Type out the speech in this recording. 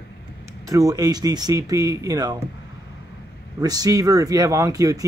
through HDCP, you know, receiver. If you have Onkyo